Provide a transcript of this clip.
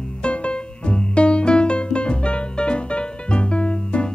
(no speech)